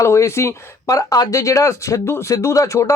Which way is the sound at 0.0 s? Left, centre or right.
Left.